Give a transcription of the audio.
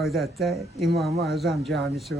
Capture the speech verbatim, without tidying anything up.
Bağdat'ta İmam-ı Azam Camisi.